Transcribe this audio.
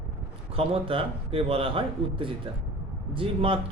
ক্ষমতাকে বলা হয় উত্তেজিতা। জীব মাত্র।